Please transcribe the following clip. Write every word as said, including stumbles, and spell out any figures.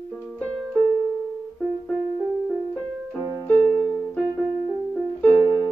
(no speech)